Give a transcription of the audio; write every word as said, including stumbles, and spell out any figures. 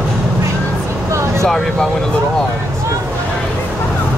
Sorry if I went a little hard. Excuse me.